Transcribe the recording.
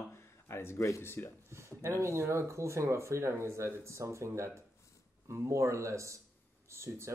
And it's great to see that. And I mean, you know, the cool thing about freediving is that it's something that more or less suits